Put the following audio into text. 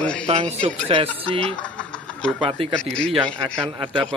Tentang suksesi Bupati Kediri yang akan ada.